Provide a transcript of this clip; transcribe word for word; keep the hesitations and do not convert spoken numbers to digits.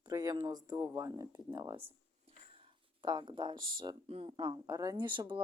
Приємного здивування піднялась. Так, далі. А, раніше була.